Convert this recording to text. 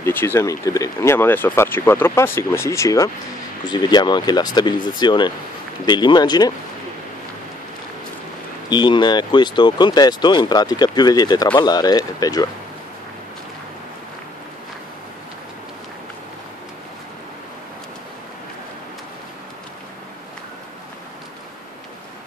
Decisamente breve. Andiamo adesso a farci quattro passi, come si diceva, così vediamo anche la stabilizzazione dell'immagine. In questo contesto, in pratica, più vedete traballare, peggio è.